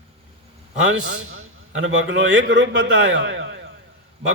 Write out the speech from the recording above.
હંસ અને બગલો એક રૂપ બતાવ્યો.